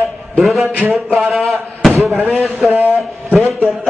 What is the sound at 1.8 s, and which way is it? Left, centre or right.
Slam, centre.